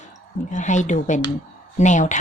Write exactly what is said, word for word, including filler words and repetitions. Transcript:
นี่ก็ให้ดูเป็นแนว